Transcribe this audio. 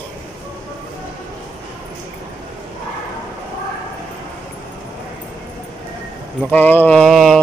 Naka